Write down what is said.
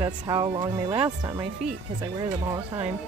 That's how long they last on my feet because I wear them all the time.